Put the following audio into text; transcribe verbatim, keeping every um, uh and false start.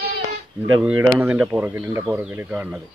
എന്റെ വീടാണ് ഇതിന്റെ പുറകിലിന്റെ പുറകിൽ കാണുന്നത്.